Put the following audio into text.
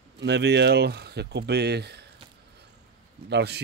Nevyjel jakoby další.